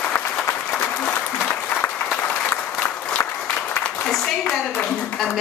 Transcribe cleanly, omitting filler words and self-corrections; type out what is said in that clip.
I say that of a